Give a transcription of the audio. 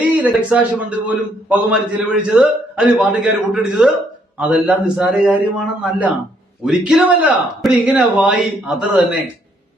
ഈ രക്തസാക്ഷി ഫണ്ട് പോലും ഭഗവാൻ ചിലവഴിച്ചത്, അതിന് പാർട്ടിക്കാർ പുട്ടടിച്ചത്, അതെല്ലാം നിസ്സാര കാര്യമാണെന്നല്ല, ഒരിക്കലുമല്ല. ഇവിടെ ഇങ്ങനെ വായി അത്ര തന്നെ.